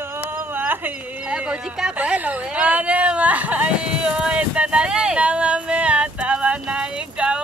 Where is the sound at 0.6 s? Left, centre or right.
Right.